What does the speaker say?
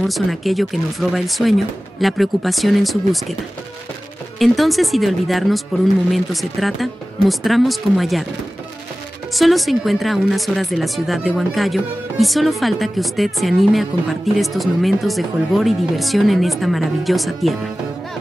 Son aquello que nos roba el sueño, la preocupación en su búsqueda. Entonces, si de olvidarnos por un momento se trata, mostramos cómo hallarlo. Solo se encuentra a unas horas de la ciudad de Huancayo, y solo falta que usted se anime a compartir estos momentos de jolgorio y diversión en esta maravillosa tierra.